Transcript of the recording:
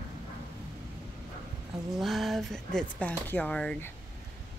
I love this backyard.